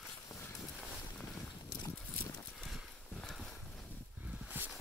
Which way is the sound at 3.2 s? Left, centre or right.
Centre.